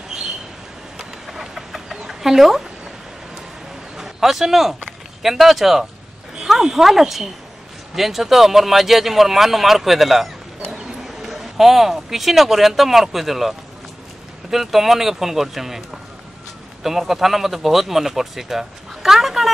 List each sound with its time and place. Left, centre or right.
0.9 s a sound: centre
2.0 s speech: centre
3.9 s a man's voice: centre
17.1 s speech: centre